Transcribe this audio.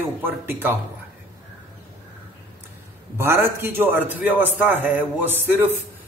ऊपर टिका हुआ है। भारत की जो अर्थव्यवस्था है वो सिर्फ